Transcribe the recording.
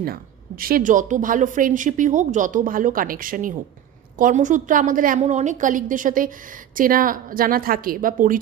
না, সে যত ভালো ফ্রেন্ডশিপই হোক, যত ভালো কানেকশানই হোক। কর্মসূত্রে আমাদের এমন অনেক কালিগদের সাথে চেনা জানা থাকে বা।